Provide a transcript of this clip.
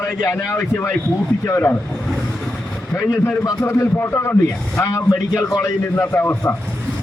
College അനാവശ്യമായി പൂട്ടിച്ചവരാണ്. കഴിഞ്ഞ ദിവസം ഒരു പത്രത്തിൽ ഫോട്ടോ കണ്ടു ഞാൻ, ആ മെഡിക്കൽ കോളേജിന്റെ ഇന്നത്തെ അവസ്ഥ.